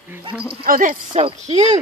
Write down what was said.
Oh, that's so cute.